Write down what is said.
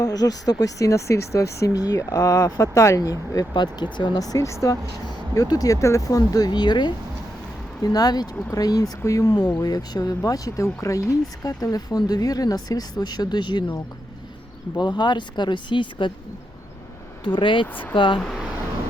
Жорстокості і насильства в сім'ї, а фатальні випадки цього насильства. І отут є телефон довіри, і навіть українською мовою. Якщо ви бачите, українська телефон довіри, насильство щодо жінок. Болгарська, російська, турецька.